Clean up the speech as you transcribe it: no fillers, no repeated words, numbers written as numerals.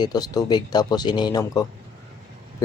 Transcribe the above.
Ito sa tubig tapos iniinom ko.